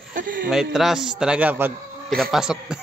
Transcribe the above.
May trust talaga pag pinapasok.